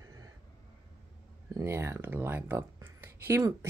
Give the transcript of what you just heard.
Yeah, the light bulb. He